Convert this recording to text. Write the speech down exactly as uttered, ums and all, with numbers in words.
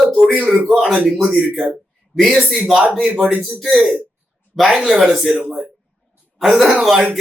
தொழில் இருக்கும், ஆனா நிம்மதி இருக்காது. பிஎஸ்சி பாட்னி படிச்சுட்டு பேங்க்ல வேலை செய்யற மாதிரி, அதுதாங்க வாழ்க்கை.